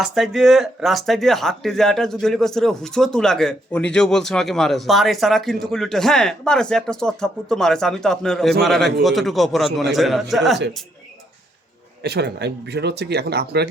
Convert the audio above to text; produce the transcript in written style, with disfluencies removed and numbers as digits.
রাস্তায় দিয়ে হাঁটতে যাওয়াটা যদি হলে হুসো তো লাগে। ও নিজেও বলছে আমাকে মারেছে। পারে ছাড়া কিন্তু করলে হ্যাঁ মারেছে, একটা চর থাপ্পড় তো মারেছে। আমি তো আপনার এই মারাটা কতটুকু অপরাধ মনে করেন আপনি? সেটা হচ্ছে, শোনেন, আমি বিষয়টা হচ্ছে কি, এখন আপনারা।